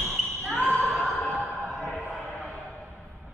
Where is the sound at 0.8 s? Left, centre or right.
Centre.